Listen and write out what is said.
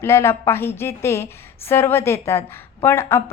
आपल्याला पाहिजे ते सर्व देतात, पण.